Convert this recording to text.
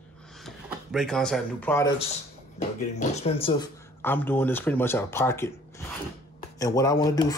Raycon's had new products. They're getting more expensive. I'm doing this pretty much out of pocket. And what I want to do